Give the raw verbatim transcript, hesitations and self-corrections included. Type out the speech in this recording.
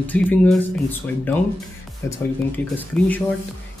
Three fingers and swipe down. That's how you can click a screenshot.